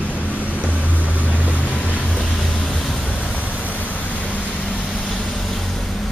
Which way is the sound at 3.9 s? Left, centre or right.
Left.